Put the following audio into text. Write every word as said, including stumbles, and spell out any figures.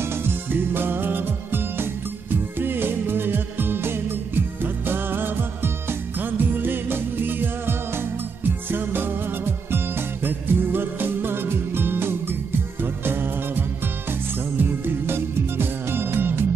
නිමාවක් දුටු ප්‍රේමයක් ගැන කතාවක් කඳුලෙන් ලියා සමාවක් පැතුවත් මගෙන් ඔබ වතාවක් සමුදී ගියා.